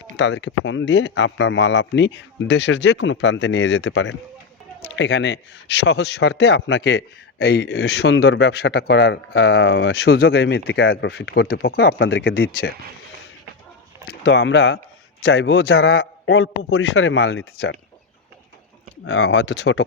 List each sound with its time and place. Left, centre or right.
0.2 s a man's voice: left
14.1 s a man's voice: left
19.0 s a man's voice: left